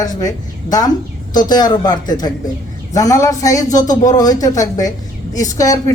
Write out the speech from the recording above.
আসবে, দাম ততই আরও বাড়তে থাকবে। জানালার সাইজ যত বড় হইতে থাকবে, স্কোয়ার ফিট।